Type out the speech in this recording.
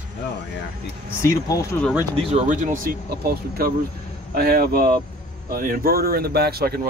Oh yeah. Seat upholsters, these are original seat upholstered covers. I have an inverter in the back so I can run.